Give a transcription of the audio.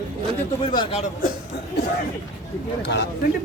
संदीप, तू बोल बाहेर काढ.